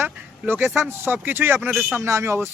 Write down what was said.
Location সব কিছুই আপনাদের সামনে আমি অবশ্যই।